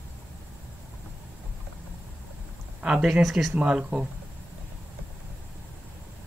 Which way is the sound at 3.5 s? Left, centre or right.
Right.